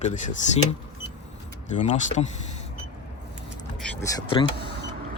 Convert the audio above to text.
57, 90, 63.